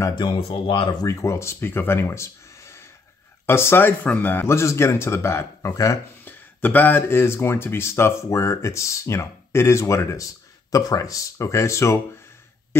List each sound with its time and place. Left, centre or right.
0.1 s speech: left
1.0 s speech: left
6.2 s speech: left